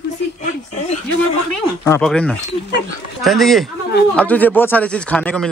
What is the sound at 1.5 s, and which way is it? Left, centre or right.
A man's voice, centre.